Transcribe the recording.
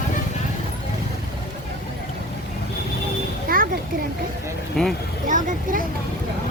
ಯಾವಾಗ ಹಾಕ್ತೀರಾ ಅಂಕಲ್? ಹ್ಞೂ. ಯಾವಾಗ ಹಾಕ್ತೀರಾ?